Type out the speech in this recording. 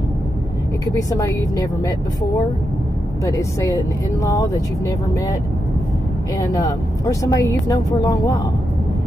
It could be somebody you've never met before, but it's, say, an in-law that you've never met, and or somebody you've known for a long while.